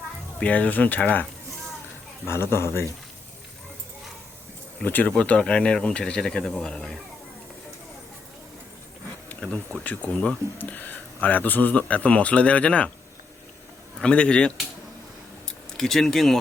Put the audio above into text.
পেঁয়াজ রসুন ছাড়া ভালো তো হবেই। লুচির উপর তরকারি নিয়ে এরকম ছেড়ে ছেড়ে খেতে খুব ভালো লাগে। একদম কচি কুমড়ো, আর এত সুন্দর এত মশলা দেওয়া হয়েছে না, আমি দেখেছি কিচেন কিং।